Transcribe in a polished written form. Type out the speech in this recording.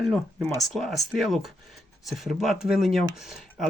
Нема скла, стрілок, циферблат вилиняв.